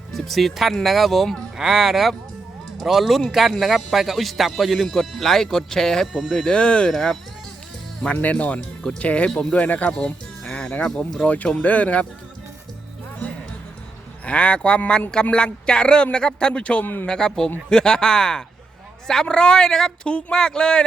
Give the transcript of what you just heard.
14 ท่านนะครับผมนะครับ รอลุ้นกันนะครับ ไปกับอุชตับก็อย่าลืมกดไลค์กดแชร์ให้ผมด้วยเด้อนะครับ มันแน่นอนกดแชร์ให้ผมด้วยนะครับผมนะครับผมรอชมเด้อนะครับ ความมันกำลังจะเริ่มนะครับท่านผู้ชมนะครับผม 300นะครับถูกมากเลย